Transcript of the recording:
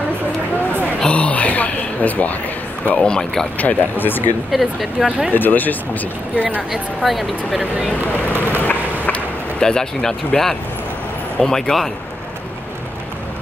Oh my god, let's walk. But oh my god, try that. Is this good? It is good. Do you want to try it? It's delicious? Let me see. It's probably gonna be too bitter for you. That's actually not too bad. Oh my god.